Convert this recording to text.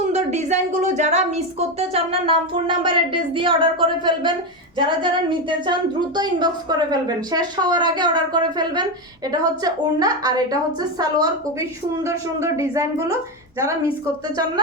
সুন্দর ডিজাইনগুলো যারা মিস করতে চান না, নাম, phone number, address দিয়ে অর্ডার করে ফেলবেন। যারা যারা নিতে চান দ্রুত ইনবক্স করে ফেলবেন, শেষ হওয়ার আগে অর্ডার করে ফেলবেন। এটা হচ্ছে ওড়না আর এটা হচ্ছে সালোয়ার। খুবই সুন্দর সুন্দর ডিজাইনগুলো যারা মিস করতে চান না।